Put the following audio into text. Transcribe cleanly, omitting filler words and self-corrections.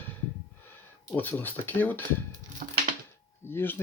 Оце у нас такий от їжний.